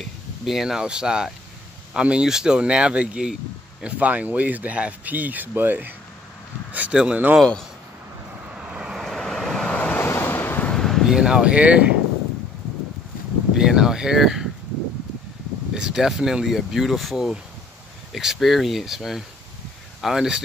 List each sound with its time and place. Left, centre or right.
0.5 s speech: centre
8.5 s vehicle: centre
9.0 s vehicle: centre; by 10.7 s left
10.7 s a sound: centre
11.1 s speech: centre
13.6 s speech: centre
15.7 s speech: centre